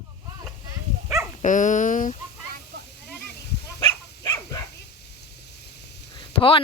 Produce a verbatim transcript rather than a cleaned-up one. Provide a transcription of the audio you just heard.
เออ พ่อ